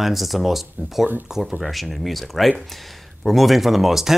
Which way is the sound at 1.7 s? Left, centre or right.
Centre.